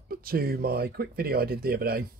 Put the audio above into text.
To my quick video I did the other day.